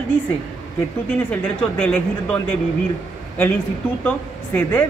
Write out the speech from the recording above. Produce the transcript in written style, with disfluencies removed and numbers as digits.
Dice que tú tienes el derecho de elegir dónde vivir. El instituto se debe.